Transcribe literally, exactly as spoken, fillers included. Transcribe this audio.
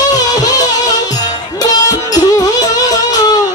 বন্ধু।